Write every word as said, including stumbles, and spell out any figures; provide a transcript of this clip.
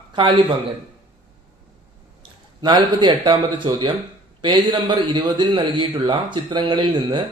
കാലിബംഗൻ. നാൽപ്പത്തി എട്ടാമത്തെ ചോദ്യം, പേജ് നമ്പർ ഇരുപതിൽ നൽകിയിട്ടുള്ള ചിത്രങ്ങളിൽ നിന്ന്.